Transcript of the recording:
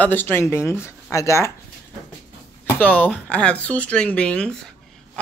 Other string beans I got. So I have two string beans.